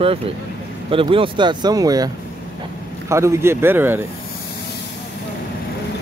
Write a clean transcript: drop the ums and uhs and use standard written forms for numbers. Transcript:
Perfect. But if we don't start somewhere, how do we get better at it?